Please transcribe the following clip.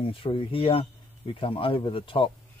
Through here, we come over the top.